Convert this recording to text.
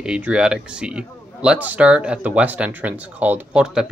Adriatic Sea. Let's start at the west entrance called Porta.